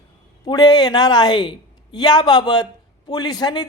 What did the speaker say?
पुढे येणार आहे. याबाबत पोलिसांनी.